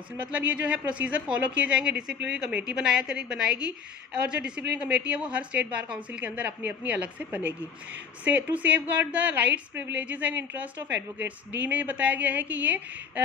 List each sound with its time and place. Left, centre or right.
0.2 s a woman's voice: right